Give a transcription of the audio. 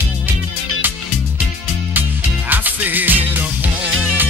I said home.